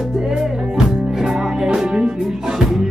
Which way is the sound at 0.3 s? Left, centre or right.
Centre.